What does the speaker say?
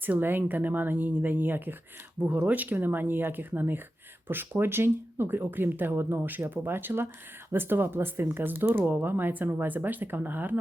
Ціленька, нема на ній ніде ніяких бугорочків, нема ніяких на них пошкоджень, ну, окрім того одного, що я побачила. Листова пластинка здорова, мається на увазі, бачите, яка вона гарна.